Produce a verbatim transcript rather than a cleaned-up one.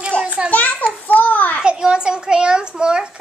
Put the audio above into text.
That's a four. Pip, you want some crayons? More?